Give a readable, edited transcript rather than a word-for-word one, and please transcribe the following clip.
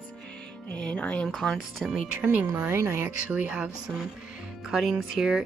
And I am constantly trimming mine. I actually have some cuttings here.